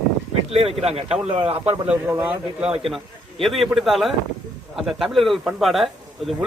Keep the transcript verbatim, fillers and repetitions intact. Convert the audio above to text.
வீட்டிலேயே வைக்கிறாங்க. டவுனில் அப்பார்ட்மெண்ட்டில் இருக்கிறவங்க வீட்டில் வைக்கணும். எது எப்படி இருந்தாலும் அந்த தமிழர்கள் பண்பாடை இது.